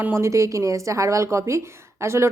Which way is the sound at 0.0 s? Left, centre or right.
Right.